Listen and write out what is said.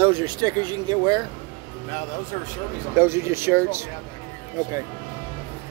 Those are stickers you can get where? No, those are shirts. Those are just shirts? Okay.